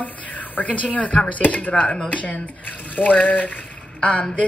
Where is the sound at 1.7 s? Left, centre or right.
Centre.